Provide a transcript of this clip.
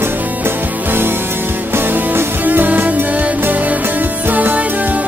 Who's the man that live inside of